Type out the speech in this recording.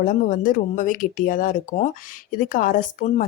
குழம்பு வந்து ரொம்பவே கெட்டியாக தான் இருக்கும். இதுக்கு அரை ஸ்பூன்.